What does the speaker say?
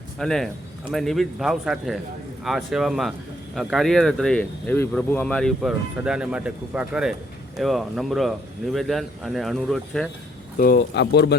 અને અમે નિમિત્ત ભાવ સાથે આ સેવામાં કાર્યરત રહીએ એવી પ્રભુ અમારી ઉપર સદાને માટે કૃપા કરે એવો નમ્ર નિવેદન અને અનુરોધ છે. તો આ પોરબંદર.